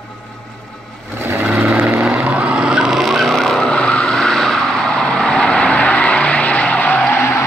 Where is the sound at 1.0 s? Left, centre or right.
Right.